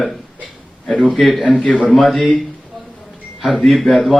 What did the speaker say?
Advocate N.K. Verma ji, Hardeep Baidwan.